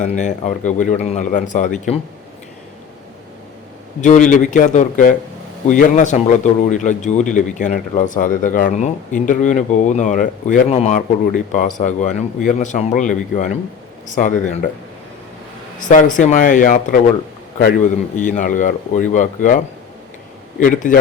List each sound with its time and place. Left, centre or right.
0.0 s speech: left
4.0 s speech: left
16.1 s speech: left
20.6 s speech: left